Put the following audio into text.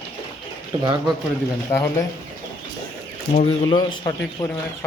একটু ভাগ ভাগ করে দিবেন, তাহলে মুরগিগুলো সঠিক পরিমাণে।